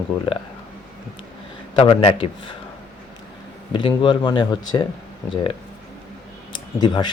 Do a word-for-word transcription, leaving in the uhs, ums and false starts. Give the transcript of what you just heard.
তারপর নেটিভ। বিলিঙ্গুয়াল মানে হচ্ছে যে দ্বিভাষিক।